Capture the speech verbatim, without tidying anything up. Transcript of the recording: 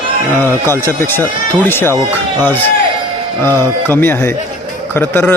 अ, कालच्यापेक्षा थोडीशी आवक आज अ, कमी आहे खरं तर.